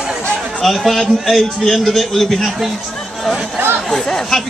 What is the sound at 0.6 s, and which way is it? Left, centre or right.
A man's voice, centre.